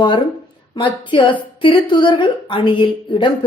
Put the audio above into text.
மத்தியாஸ் திருத்தூதர்கள் அணியில் இடம்.